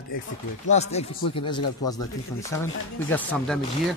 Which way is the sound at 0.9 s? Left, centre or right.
Centre.